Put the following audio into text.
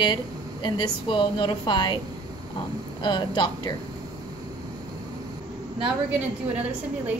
And this will notify a doctor. Now we're going to do another simulation.